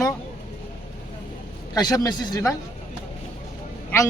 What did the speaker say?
Kaisa message rinai. Ang.